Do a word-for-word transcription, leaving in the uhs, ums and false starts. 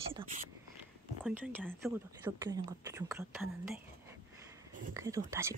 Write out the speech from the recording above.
건전지 안 쓰고도 계속 끼우는 것도 좀 그렇다는데 그래도 다시.